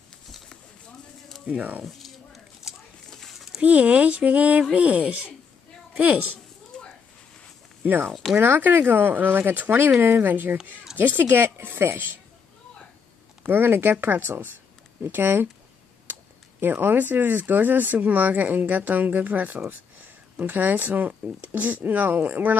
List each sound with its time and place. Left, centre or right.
1.6 s speech: right
1.9 s a sound: centre
3.6 s speech: right
7.8 s speech: right
8.1 s speech: centre
8.4 s speech: right
9.9 s speech: right
13.5 s speech: right